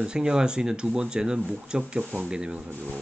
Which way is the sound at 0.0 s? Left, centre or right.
Centre.